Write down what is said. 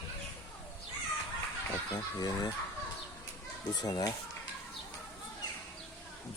Bakın yeni bu sene.